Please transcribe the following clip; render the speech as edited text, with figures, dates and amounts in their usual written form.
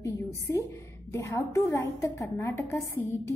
PUC, they have to write the Karnataka CET.